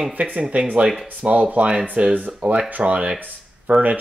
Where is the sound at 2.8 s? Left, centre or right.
Right.